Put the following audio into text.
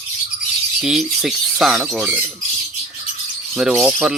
T6 ആണ് code വരുന്നത്. ഇന്നൊരു ഓഫറിൽ.